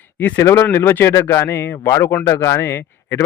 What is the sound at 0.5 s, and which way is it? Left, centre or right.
Speech, left.